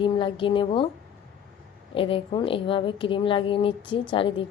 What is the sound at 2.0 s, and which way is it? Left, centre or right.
A woman's voice, left.